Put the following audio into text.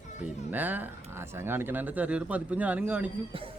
പിന്നെ ആശാൻ കാണിക്കണതിന്റെ ചെറിയൊരു പതിപ്പ് ഞാനും കാണിക്കും.